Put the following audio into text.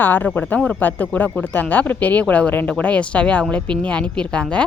Order கொடுத்தேன். ஒரு 10 கூட கொடுத்தாங்க. அப்புறம் பெரிய கூட ஒரு 2 கூட எக்ஸ்ட்ராவே அவங்களே பின்னி அனுப்பியிருக்காங்க.